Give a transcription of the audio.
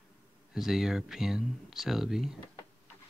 Is a European Celebi.